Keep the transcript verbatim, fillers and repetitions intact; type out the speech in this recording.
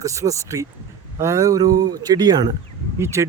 Christmas tree, അതായത് ഒരു ചെടിയാണ്. ഈ ചെടി.